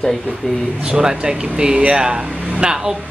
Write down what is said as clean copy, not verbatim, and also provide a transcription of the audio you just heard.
Kitty. Surachai Kitty ya. Nah,